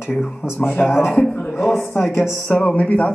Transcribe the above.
Too. Was my bad. For the ghost. I guess so. Maybe that's.